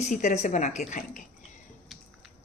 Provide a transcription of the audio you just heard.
इसी तरह से बना के खाएंगे।